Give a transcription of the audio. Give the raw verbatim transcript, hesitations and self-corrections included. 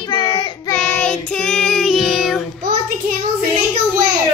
Birthday to you. Blow out the candles and make a wish.